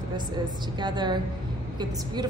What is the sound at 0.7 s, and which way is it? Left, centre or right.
A woman's voice, centre.